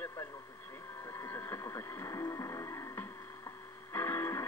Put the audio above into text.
Pas le nom tout de suite, parce que ça serait trop facile.